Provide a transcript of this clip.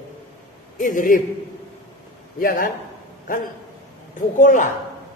Idrib. Ya kan? Kan pukullah.